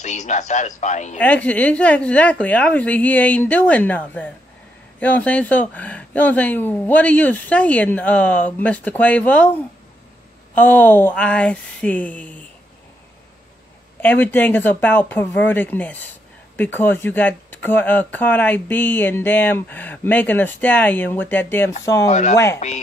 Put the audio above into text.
He's not satisfying you. Exactly. Obviously, he ain't doing nothing. You know what I'm saying? So, you know what I'm saying? What are you saying, Mr. Quavo? Oh, I see. Everything is about pervertedness because you got Cardi B and damn Megan Thee Stallion with that damn song WAP.